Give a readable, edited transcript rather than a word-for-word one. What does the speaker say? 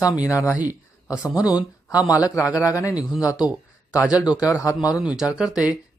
मिळणार नाही, असं म्हणून हा मालक रागारागाने निघून जातो. काजल डोक्यावर हात मारून विचार करते.